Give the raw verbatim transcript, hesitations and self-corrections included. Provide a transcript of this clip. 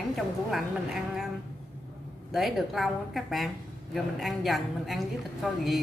Trong tủ lạnh mình ăn để được lâu đó các bạn. Rồi mình ăn dần, mình ăn với thịt kho riều.